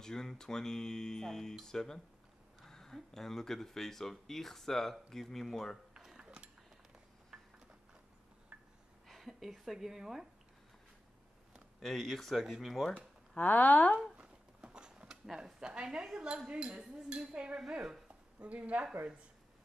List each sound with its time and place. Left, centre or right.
0.0 s speech: centre
5.9 s a sound: centre
8.5 s gasp: right
9.0 s a woman's voice: centre
11.8 s speech: centre
13.4 s speech: left
14.1 s a sound: centre
15.2 s speech: centre
15.6 s a woman's voice: centre